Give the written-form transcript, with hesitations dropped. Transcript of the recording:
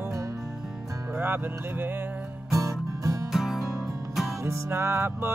Where I've been living, it's not much.